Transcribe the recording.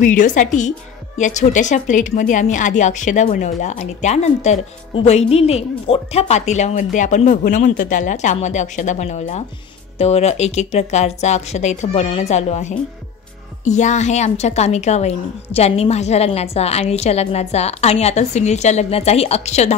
व्हिडिओसाठी या छोट्याशा प्लेटमध्ये आम्ही आधी अक्षदा बनवला आणि त्यानंतर वहिनीने मोठ्या पातेल्यामध्ये, आपण भगुनं म्हणतो त्याला, त्यामध्ये अक्षदा बनवला. तर एक एक प्रकारचा अक्षदा इथं बनवणं चालू आहे. या आहे आमच्या कामिका वहिनी, ज्यांनी माझ्या लग्नाचा, अनिलच्या लग्नाचा आणि आता सुनीलच्या लग्नाचाही अक्षदा.